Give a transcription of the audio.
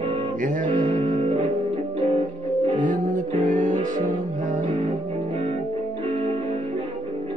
Yeah, in the ground somehow.